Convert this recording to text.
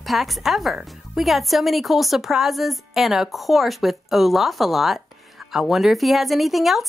Packs ever. We got so many cool surprises, and of course with Olaf-a-Lot. I wonder if he has anything else.